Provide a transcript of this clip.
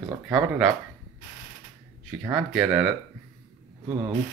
Because I've covered it up. She can't get at it. Oh.